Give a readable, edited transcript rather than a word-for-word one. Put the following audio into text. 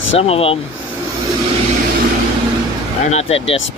Some of them are not that desperate.